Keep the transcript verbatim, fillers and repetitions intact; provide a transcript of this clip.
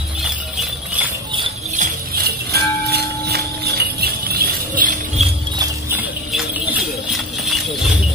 (no speech)